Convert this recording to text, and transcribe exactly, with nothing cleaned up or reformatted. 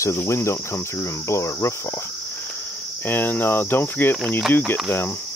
So the wind don't come through and blow our roof off. And uh, don't forget, when you do get them,